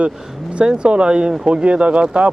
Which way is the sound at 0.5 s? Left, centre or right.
Right.